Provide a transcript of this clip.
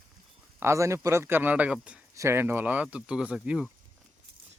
आज आणि परत कर्नाटकात शेळ्या तू कसं येऊ.